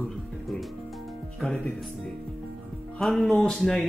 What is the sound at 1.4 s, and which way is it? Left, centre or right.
Speech, centre.